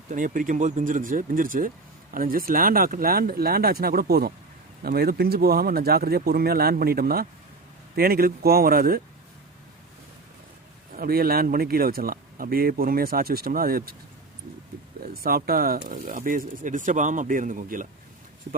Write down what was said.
தனியாக பிரிக்கும் போது பிஞ்சிருச்சு. அதை ஜஸ்ட் லேண்ட் ஆச்சுன்னா கூட போதும். நம்ம எதுவும் பிஞ்சு போகாமல் நான் ஜாக்கிரதையாக பொறுமையாக லேண்ட் பண்ணிட்டோம்னா தேனீக்களுக்கு கோவம் வராது. அப்படியே லேண்ட் பண்ணி கீழே வச்சிடலாம். அப்படியே பொறுமையாக சாய்ச்சி வச்சிட்டோம்னா அது சாஃப்டாக அப்படியே டிஸ்டர்ப் ஆகாமல் அப்படியே இருந்துக்கும் கீழே. இப்போ.